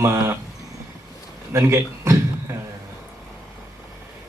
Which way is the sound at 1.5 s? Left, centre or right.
Right.